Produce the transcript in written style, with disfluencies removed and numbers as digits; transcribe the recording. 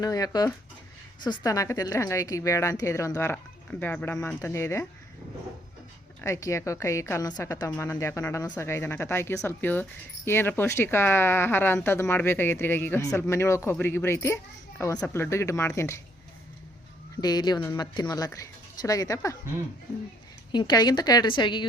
ಯಾಕೋ ಸುಸ್ತು ಅನ್ನಕತ್ತಿಲ್ರಿ, ಹಂಗಾಗಿ ಈಕಿಗೆ ಬೇಡ ಅಂತ ಹೇಳಿದ್ರು. ಒಂದು ವಾರ ಬೇಡ ಬಿಡಮ್ಮ ಅಂತಂದು ಹೇಳಿದೆ. ಆಕಿ ಯಾಕೋ ಕೈ ಕಾಲು ನುಸಾಕತ್ತಮ್ಮ, ನಂದು ಯಾಕೋ ನಡ ನುಸಾಕೈತೆ ಅನ್ನಕತ್ತ. ಆಕಿ ಸ್ವಲ್ಪ ಏನಾರ ಪೌಷ್ಟಿಕ ಆಹಾರ ಅಂತದ್ದು ಮಾಡ್ಬೇಕಾಗೈತ್ರಿ. ಈಗ ಸ್ವಲ್ಪ ಮನೆಯೊಳಗೆ ಕೊಬ್ಬರಿ ಗಿಬ್ರಿ ಐತಿ, ಅವು ಒಂದು ಸ್ವಲ್ಪ ಲಡ್ಡು ಗಿಡ್ಡು ಮಾಡ್ತೀನಿ ರೀ. ಡೈಲಿ ಒಂದೊಂದು ಮತ್ತೆ ತಿನ್ವಲ್ಲಕ್ರಿ. ಚಲೋ ಆಗೈತಪ್ಪ. ಹಿಂಗೆ ಕೆಳಗಿಂತ ಕೇಳ್ರಿ ಶಾವಿಗೆ.